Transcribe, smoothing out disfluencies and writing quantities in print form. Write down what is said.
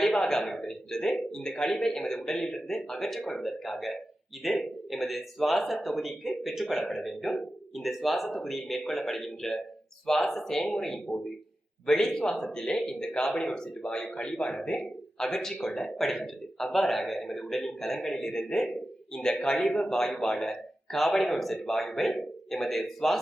கழிவாக அமைவு பெறுகின்றது. இந்த கழிவை எமது உடலிலிருந்து அகற்றிக் கொள்வதற்காக இது எமது சுவாச தொகுதிக்கு பெற்றுக்கொள்ளப்பட வேண்டும். இந்த சுவாச தொகுதியில் மேற்கொள்ளப்படுகின்ற சுவாச செயல்முறையின் போது வெளி சுவாசத்திலே இந்த கார்பன் டை ஆக்சைடு வாயு கழிவானது அகற்றிக் கொள்ளப்படுகின்றது. அவ்வாறாக எமது உடலின் கலங்களில் இருந்து இந்த கழிவு வாயுவான கார்பன் டை ஆக்சைடு வாயுவை எமது சுவாச